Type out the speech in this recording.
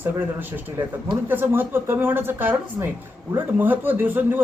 सगळेजण षष्टीला येतात. म्हणून त्याचं महत्त्व कमी होण्याचं कारणच नाही, उलट महत्त्व दिवसेंदिवस.